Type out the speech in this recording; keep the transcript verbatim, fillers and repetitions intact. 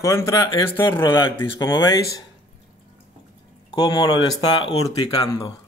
Contra estos Rhodactis. Como veis, cómo los está urticando.